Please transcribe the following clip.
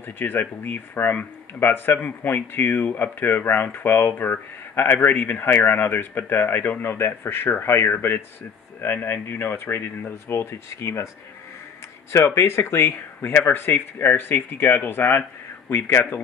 Voltages, I believe, from about 7.2 up to around 12, or I've read even higher on others, but I don't know that for sure higher, but I do know it's rated in those voltage schemas. So basically, we have our safety goggles on. We've got the